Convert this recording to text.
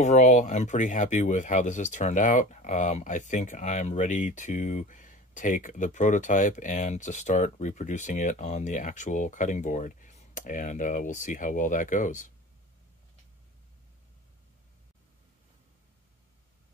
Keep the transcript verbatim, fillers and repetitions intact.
Overall, I'm pretty happy with how this has turned out. Um, I think I'm ready to take the prototype and to start reproducing it on the actual cutting board, and uh, we'll see how well that goes.